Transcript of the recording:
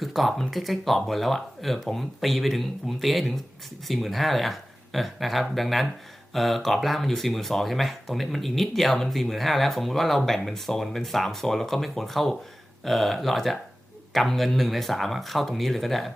คือกรอบมันใกล้ๆกรอบบนแล้วอะเออผมตีให้ถึง45,000เลยอะเออนะครับ ดังนั้นกรอบล่างมันอยู่42,000ใช่ไหมตรงนี้มันอีกนิดเดียวมัน45,000แล้ว สมมุติว่าเราแบ่งเป็นโซนเป็น3โซนแล้วก็ไม่ควรเข้า เราอาจจะ กำเงิน1ใน3เข้าตรงนี้เลยก็ได้